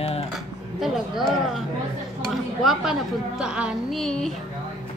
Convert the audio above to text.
Talaga. Gwapa na punta ani.